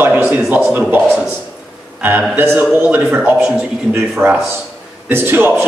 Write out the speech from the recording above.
You'll see there's lots of little boxes. Those are all the different options that you can do for us. There's two options.